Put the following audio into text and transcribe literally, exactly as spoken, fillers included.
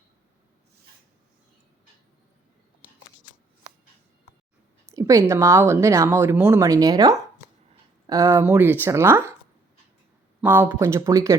இப்போ இந்த மாவு வந்து நாம் ஒரு மூணு மணி நேரம் மூடி வச்சிடலாம். மாவு கொஞ்சம் புளிக்க.